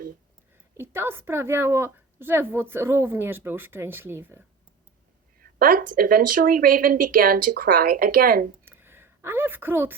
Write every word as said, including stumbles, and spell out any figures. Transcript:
I to sprawiało, że wódz również był szczęśliwy. But eventually Raven began to cry again. Ale wkrótce.